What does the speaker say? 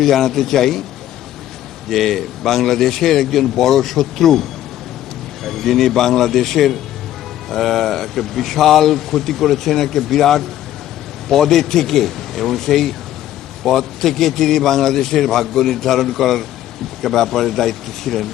জানাতে চাই যে বাংলাদেশের একজন বড় শত্রু, যিনি বাংলাদেশের একটা বিশাল ক্ষতি করেছেন একটা বিরাট পদে থেকে, এবং সেই পদ থেকে তিনি বাংলাদেশের ভাগ্য নির্ধারণ করার একটা ব্যাপারে দায়িত্ব ছিলেন।